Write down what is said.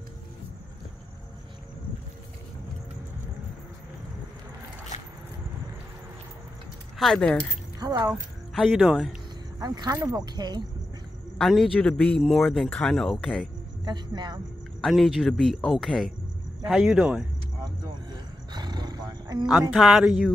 Hi there. Hello. How you doing? I'm kind of okay. I need you to be more than kind of okay. Yes, ma'am. I need you to be okay. Yes. How you doing? I'm doing good. I'm doing fine. I'm tired of you.